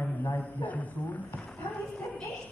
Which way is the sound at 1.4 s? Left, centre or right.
Centre.